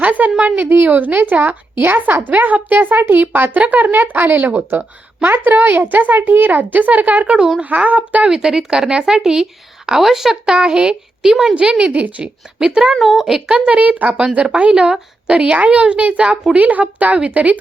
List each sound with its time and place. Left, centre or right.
0.0 s a sound: right
0.7 s a woman's voice: right
8.3 s speech: centre
10.5 s speech: centre
11.8 s a woman's voice: right
12.2 s a woman's voice: centre
12.9 s speech: centre
13.5 s a woman's voice: right